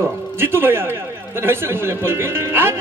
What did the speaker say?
जीतू भैया तने ऐसे घूम जा पलवी।